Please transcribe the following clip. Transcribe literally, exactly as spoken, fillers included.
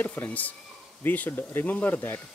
Friends, we should remember that.